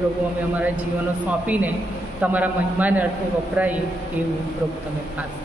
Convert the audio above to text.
પ્રભુ, અમે અમારા જીવનો સોંપીને તમારા મહિમાને અર્થે વપરાઈએ એવું પ્રભુ તમે ખાસ.